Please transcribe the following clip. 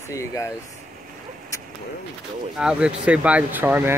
See you guys. Where are we going? We have to say bye to Charman.